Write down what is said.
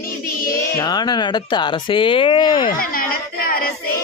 ஞான நடத்து அரசே. நடத்து அரசே.